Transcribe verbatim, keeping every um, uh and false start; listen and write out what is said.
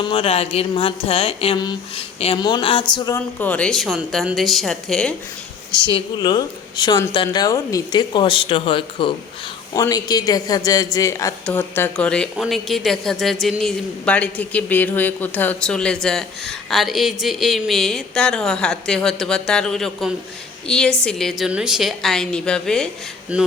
রাগের মাথায় এমন আচরণ করে সন্তানদের সাথে, সেগুলো সন্তানরাও নিতে কষ্ট হয় খুব। অনেকেই দেখা যায় যে আত্মহত্যা করে, অনেকেই দেখা যায় যে বাড়ি থেকে বের হয়ে কোথাও চলে যায়। আর এই যে এই মেয়ে, তার হাতে হয়তো বা তার ওই রকম ইয়ে ছিল, জন্য সে আইনিভাবে।